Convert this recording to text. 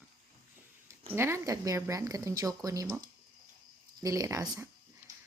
Ganahan kag Bear Brand katong choco nimo? Dili ra usa.